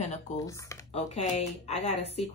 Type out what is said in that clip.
Pentacles, okay? I got a secret.